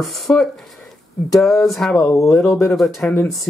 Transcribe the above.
Foot does have a little bit of a tendency